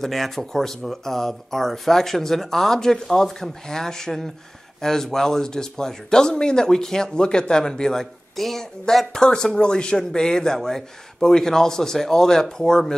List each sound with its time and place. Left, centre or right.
0.0 s speech: centre